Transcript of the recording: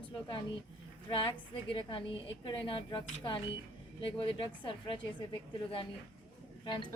లో కానీ, ట్రాక్స్ దగ్గర కానీ, ఎక్కడైనా డ్రగ్స్ కానీ, లేకపోతే డ్రగ్స్ సరఫరా చేసే వ్యక్తులు కానీ, ట్రాన్స్పోర్ట్.